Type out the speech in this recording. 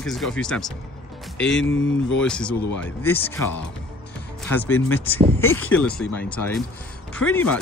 Because it's got a few stamps. Invoices all the way. This car has been meticulously maintained pretty much.